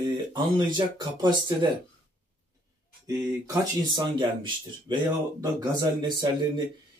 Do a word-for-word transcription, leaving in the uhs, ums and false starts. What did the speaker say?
Anlayacak kapasitede kaç insan gelmiştir? Veya da Gazali'nin eserlerini